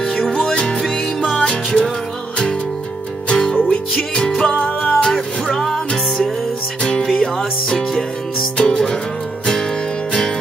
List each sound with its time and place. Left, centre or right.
0.0 s music: centre
3.3 s music: left
6.8 s music: left
7.2 s music: centre